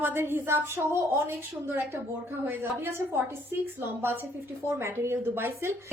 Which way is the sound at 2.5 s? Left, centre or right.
Right.